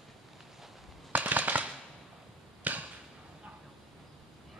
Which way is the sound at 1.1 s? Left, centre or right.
Right.